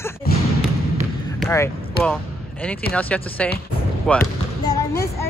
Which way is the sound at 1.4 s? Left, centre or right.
Centre.